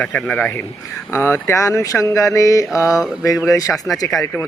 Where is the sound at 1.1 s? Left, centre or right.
Left.